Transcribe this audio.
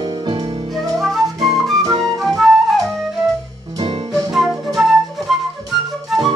(no speech)